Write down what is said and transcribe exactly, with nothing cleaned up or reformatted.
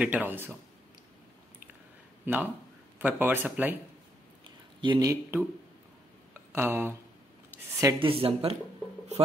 Splitter also. Now for power supply, you need to uh, set this jumper.